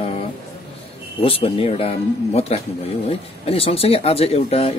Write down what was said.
होस् भन्ने एउटा मत राख्नुभयो है। अनि सँगसँगै आज एउटा।